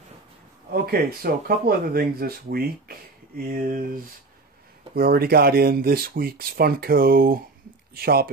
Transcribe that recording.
Okay, so a couple other things this week is we already got in this week's Funko Shop.